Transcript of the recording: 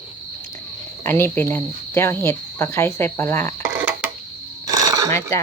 อันนี้เป็นอันแจ่วเห็ดตะไคร้ใส่ปลาร้า มาจ้า